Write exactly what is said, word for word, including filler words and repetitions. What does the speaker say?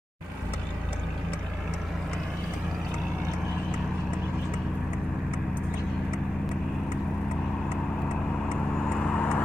(no speech)